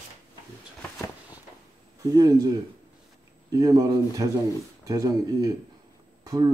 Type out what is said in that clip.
이게 이제 이게 말하는 대장 이 불.